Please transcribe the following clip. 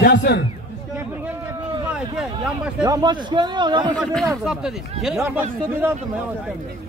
Jasur. Gapirgan gapingiz bor aka. Yonboshda Yonbosh tushgani yo'q, yonboshda berardim. Hisobda deysiz. Yonboshda berardim, yonboshda.